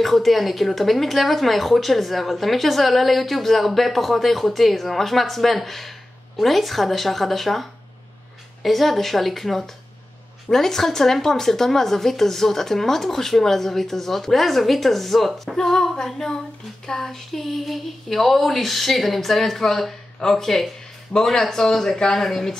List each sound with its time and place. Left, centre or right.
0.0 s speech: centre
8.6 s speech: centre